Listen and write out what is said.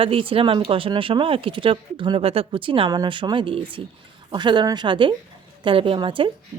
দিয়েছিলাম আমি কষানোর সময়, আর কিছুটা ধনেপাতা কুচি নামানোর সময় দিয়েছি। অসাধারণ স্বাদের তেলাপিয়া মাছের।